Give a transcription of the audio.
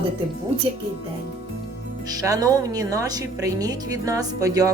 Будь-який день. Шановні наші, прийміть від нас подяку.